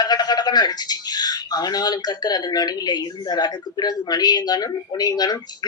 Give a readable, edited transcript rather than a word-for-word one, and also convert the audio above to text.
கட கடன்னு அடிச்சிச்சு. ஆனாலும் கர்த்தர் அதன் நடுவில் இருந்தார். அதுக்கு பிறகு மழையங்கானும் உனையங்கானும்.